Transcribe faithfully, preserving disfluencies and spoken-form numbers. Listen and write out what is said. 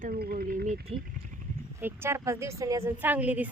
उगवली मेथी. एक चार पाच दिवसांनी अजून चांगली दिस.